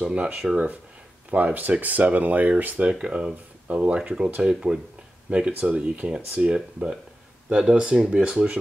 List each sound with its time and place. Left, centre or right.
0.0 s speech: centre